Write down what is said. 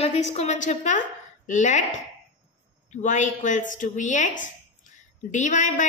ఎలా తీసుకోమని చెప్పా? Let y equals to vx, dy by